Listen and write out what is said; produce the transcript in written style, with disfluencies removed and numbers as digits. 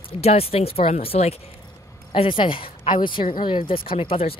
does things for them. So like, as I said, I was hearing earlier, this karmic brothers.